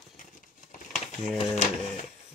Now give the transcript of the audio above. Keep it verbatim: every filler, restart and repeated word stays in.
Here.